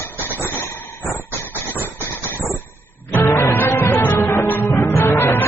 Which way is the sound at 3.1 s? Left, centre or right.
Left.